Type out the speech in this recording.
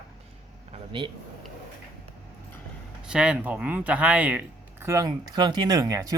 แบบนี้ เช่นผมจะให้เครื่องที่1เนี่ยชื่อ